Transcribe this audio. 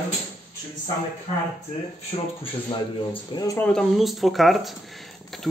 Czyli same karty w środku się znajdujące, ponieważ mamy tam mnóstwo kart,